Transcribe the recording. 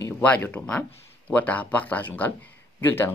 Waajoto ma, wata partage ngal, jogital.